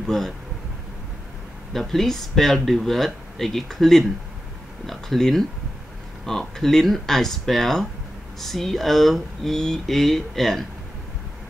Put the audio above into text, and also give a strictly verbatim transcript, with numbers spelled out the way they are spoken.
Word. The please spell the word អីគេ clean. The clean អូ clean I spell C L E A N.